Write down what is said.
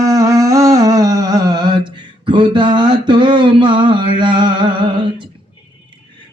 খোদা তোমার আজ।